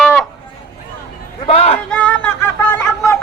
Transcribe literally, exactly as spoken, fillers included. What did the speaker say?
Di ba? Hindi nga makapal ang mukha.